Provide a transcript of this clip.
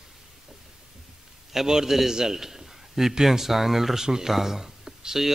About the result. Y piensa en el resultado. So you